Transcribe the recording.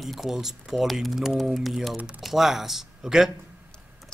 Equals polynomial class, okay?